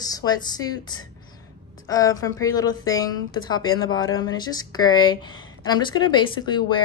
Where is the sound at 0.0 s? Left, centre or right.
Centre.